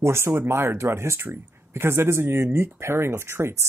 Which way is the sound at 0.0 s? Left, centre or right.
Right.